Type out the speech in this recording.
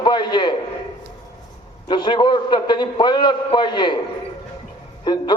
पाहिजे. दुसरी गोष्ट, त्यांनी पळलंच पाहिजे. हे.